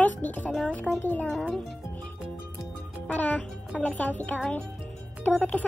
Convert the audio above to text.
First, dito sa nose, konti lang. Para pag nag-selfie ka or tumapat ka sa